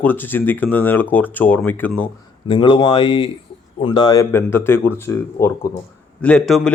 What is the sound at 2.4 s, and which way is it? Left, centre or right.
Speech, left.